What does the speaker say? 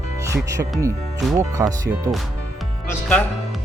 શિક્ષકની જુઓ ખાસિયતો. નમસ્કાર.